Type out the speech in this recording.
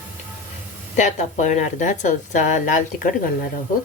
त्यात आपण अर्धा चमचा लाल तिखट घालणार आहोत.